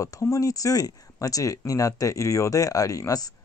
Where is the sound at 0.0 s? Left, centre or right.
Left.